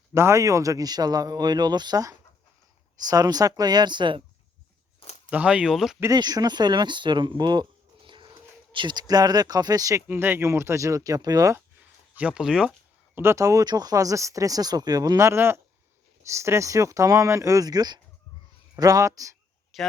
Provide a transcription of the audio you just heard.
Daha iyi olacak inşallah öyle olursa. Sarımsakla yerse daha iyi olur. Bir de şunu söylemek istiyorum. Bu çiftliklerde kafes şeklinde yumurtacılık yapılıyor. Bu da tavuğu çok fazla strese sokuyor. Bunlar da stres yok. Tamamen özgür. Rahat.